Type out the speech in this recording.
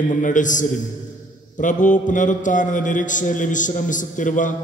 ಮುನ್ನಡೆಸಿರಿ. ಪ್ರಭು, ಪುನರುತ್ಥಾನದ ನಿರೀಕ್ಷೆಯಲ್ಲಿ ವಿಶ್ರಮಿಸುತ್ತಿರುವ.